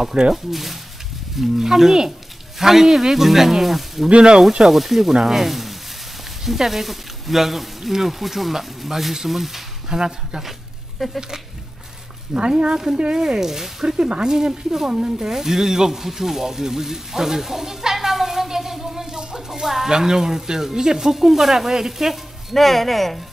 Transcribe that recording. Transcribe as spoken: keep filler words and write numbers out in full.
아, 그래요? 음. 향이 향이 향이 외국 진해. 향이에요. 우리나라 후추하고 틀리구나. 네. 진짜 외국. 야, 이거, 이거 후추 마, 맛있으면 하나 사자. 아니야, 근데 그렇게 많이는 필요가 없는데. 이거 이거 후추 어디 뭐지? 저기 고기 삶아 먹는데도 너무 좋고 좋아. 양념할 때 이게 볶은 거라고요, 이렇게? 네, 네.